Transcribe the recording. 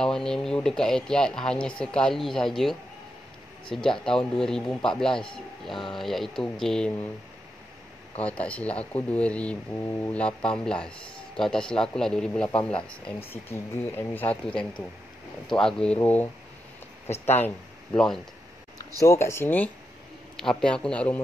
Lawan MU dekat Etihad hanya sekali saja sejak tahun 2014 ya, iaitu game kalau tak silap aku 2018. Kalau tak silap aku lah 2018, MC3 MU1 time tu. Untuk Aguero first time blonde. So kat sini apa yang aku nak.